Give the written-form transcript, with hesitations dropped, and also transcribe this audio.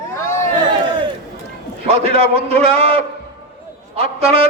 সাথীরা, বন্ধুরা, আপনারা।